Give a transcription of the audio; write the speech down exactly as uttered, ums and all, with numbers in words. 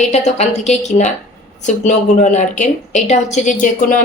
এটা দোকান থেকেই কিনা শুকনো গুঁড়ো নারকেল। এটা হচ্ছে যে যে কোনো।